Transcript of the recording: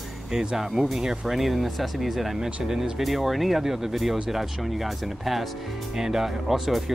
is moving here for any of the necessities that I mentioned in this video or any of the other videos that I've shown you guys in the past. And also, if you're